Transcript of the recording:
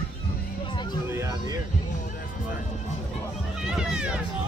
What do we have here?